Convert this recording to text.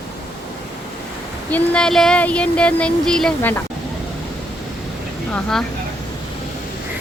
ഇന്നലെ എന്റെ നെഞ്ചിലെ വേണ്ട. ആഹാ.